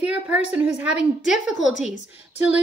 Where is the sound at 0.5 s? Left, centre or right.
Centre.